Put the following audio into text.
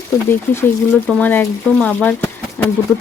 তো দেখি সেইগুলো তোমার একদম আবার দুটো।